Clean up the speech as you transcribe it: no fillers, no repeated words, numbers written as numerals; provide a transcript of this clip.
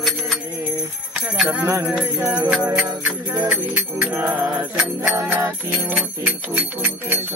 चंदनाची OT कुंकुम.